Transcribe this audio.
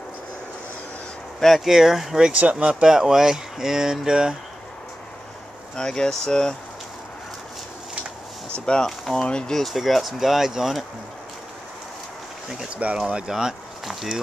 Back here, rig something up that way, and I guess that's about all I need to do is figure out some guides on it. I think that's about all I got to do.